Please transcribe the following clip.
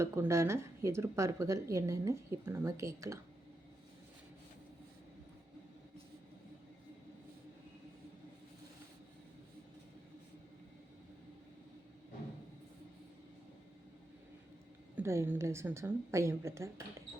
உண்டான எதிர்பார்ப்புகள் என்னென்னு இப்போ நம்ம கேட்கலாம். டிரைவிங் லைசன்ஸும் பையன் இப்படி தான் இருக்காரு.